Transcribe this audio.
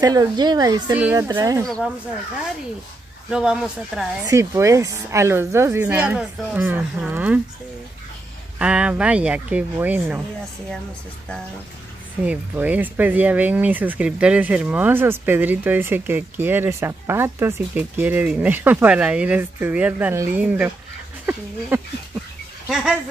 Usted los lleva y usted los va a traer. Nosotros lo vamos a dejar y lo vamos a traer. Sí, pues, a los dos de una vez. Sí, a los dos. Ajá. Sí. Ah, vaya, qué bueno. Sí, así hemos estado. Sí, pues ya ven mis suscriptores hermosos. Pedrito dice que quiere zapatos y que quiere dinero para ir a estudiar, tan lindo. Sí.